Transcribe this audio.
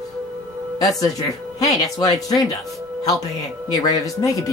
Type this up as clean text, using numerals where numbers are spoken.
That's the dream. Hey, that's what I dreamed of. Helping him get rid of his Megabeast.